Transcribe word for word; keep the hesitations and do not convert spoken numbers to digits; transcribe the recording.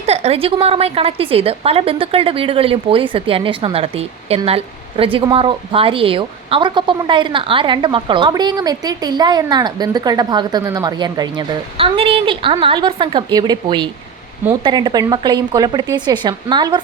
റജികുമാറുമായി connect ചെയ്ത് പല ബന്ധുക്കളുടെ വീടുകളിലും പോലീസ് എത്തി അന്വേഷണം നടത്തി. എന്നാൽ റജികുമാറോ ഭാര്യയെയോ അവർക്കൊപ്പമുണ്ടായിരുന്ന ആ രണ്ട് മക്കളോ അവിടെയെങ്ങും എത്തിയിട്ടില്ല എന്നാണ് ബന്ധുക്കളുടെ ഭാഗത്തു നിന്നും അറിയാൻ കഴിഞ്ഞത്. അങ്ങനെയെങ്കിൽ ആ നാൽവർ സംഘം എവിടെ പോയി? മൂത്ത രണ്ട് പെൺമക്കളെയും കൊലപ്പെടുത്തിയ ശേഷം നാൽവർ